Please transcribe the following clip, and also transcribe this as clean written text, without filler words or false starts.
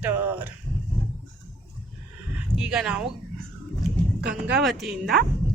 ಈಗ ನಾವು ಗಂಗಾವತಿಯಿಂದ.